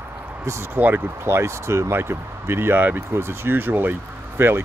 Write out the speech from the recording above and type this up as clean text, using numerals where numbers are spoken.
This is quite a good place to make a video because it's usually fairly